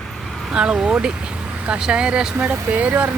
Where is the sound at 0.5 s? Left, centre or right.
Centre.